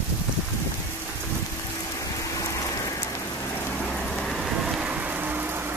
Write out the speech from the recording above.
(no speech)